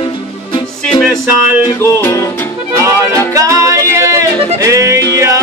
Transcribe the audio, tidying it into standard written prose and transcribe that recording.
Si me salgo a la calle, ella.